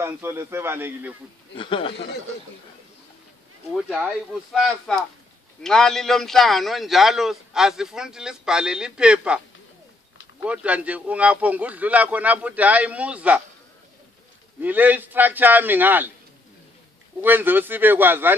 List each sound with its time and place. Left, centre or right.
0.0 s a man's voice: centre
1.5 s speech: left
3.7 s a man's voice: centre
10.4 s a man's voice: centre
14.6 s a man's voice: centre
17.2 s a man's voice: centre